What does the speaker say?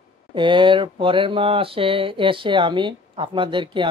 এর পরের মাসে এসে আমি আপনাদেরকে।